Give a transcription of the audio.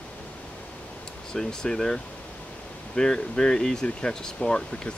So you can see there, very, very easy to catch a spark because